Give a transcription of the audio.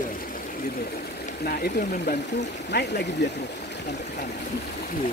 Gitu. Nah, itu yang membantu naik lagi dia terus sampai ke sana.